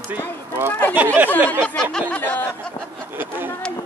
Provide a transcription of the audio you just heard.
Les amis, là.